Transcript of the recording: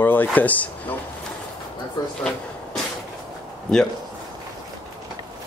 Like this? Nope. My first time. Yep.